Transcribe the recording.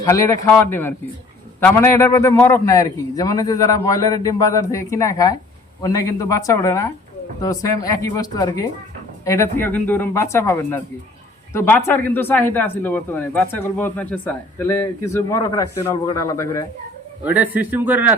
খালি এটা খাওয়ার ডিম আর কি। তার মানে এটার মধ্যে মরক নাই আর কি। যেমন এই যে যারা ব্রয়লারের ডিম বাজার থেকে কিনা খায়, অন্য কিন্তু বাচ্চা ওঠে না, তো সেম একই বস্তু আর কি। এটা থেকেও কিন্তু ওরকম বাচ্চা পাবেন না আর কি। তো বাচ্চার কিন্তু চাহিদা আছিল বর্তমানে, বাচ্চাগুলো বহুত মানুষের চায়। তাহলে কিছু মরক রাখছেন অল্প করে আলাদা করে। ওইটা সিস্টেম করে।